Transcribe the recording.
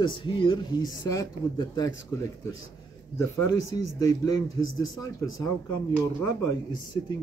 Here, he sat with the tax collectors. The Pharisees, they blamed his disciples. How come your rabbi is sitting